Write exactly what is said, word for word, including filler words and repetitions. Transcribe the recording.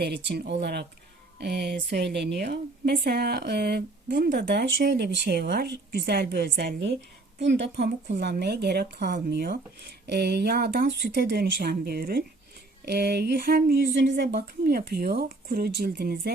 İçin olarak e, söyleniyor. Mesela e, bunda da şöyle bir şey var. Güzel bir özelliği. Bunda pamuk kullanmaya gerek kalmıyor. E, yağdan süte dönüşen bir ürün. E, hem yüzünüze bakım yapıyor, kuru cildinize.